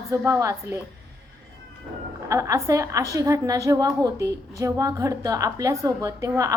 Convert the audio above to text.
आजोबा वाचले. अशी घटना जेव्हा होते, जेव्हा घडतं आपल्यासोबत, तेव्हा.